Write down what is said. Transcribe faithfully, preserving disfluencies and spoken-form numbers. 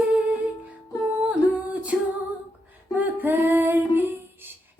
Onu çok öpermiş.